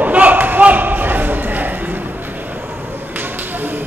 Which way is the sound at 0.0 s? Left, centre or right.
Right.